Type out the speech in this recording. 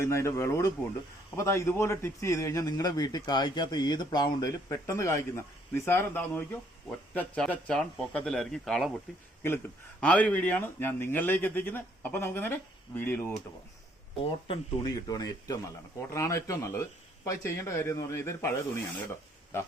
ഇന്ന് അതിന്റെ വിളവെടുപ്പുണ്ട്. അപ്പോൾ അതാ ഇതുപോലെ ടിപ്സ് ചെയ്ത് കഴിഞ്ഞാൽ നിങ്ങളുടെ വീട്ടിൽ കായ്ക്കാത്ത ഏത് പ്ലാവ് ഉണ്ടെങ്കിലും പെട്ടെന്ന് കായ്ക്കുന്ന നിസാരം എന്താ നോക്കിയോ, ഒറ്റ ചാൺ പൊക്കത്തിലായിരിക്കും കള പൊട്ടി കിളുക്കുന്നത്. ആ ഒരു വീഡിയോ ആണ് ഞാൻ നിങ്ങളിലേക്ക് എത്തിക്കുന്നത്. അപ്പോൾ നമുക്ക് നേരെ വീഡിയോയിലോട്ട് പോകാം. കോട്ടൺ തുണി കിട്ടുവാണെങ്കിൽ ഏറ്റവും നല്ലതാണ്. കോട്ടണാണ് ഏറ്റവും നല്ലത്. അപ്പോൾ അത് ചെയ്യേണ്ട കാര്യം എന്ന് പറഞ്ഞാൽ ഇതൊരു പഴയ തുണിയാണ് കേട്ടോ.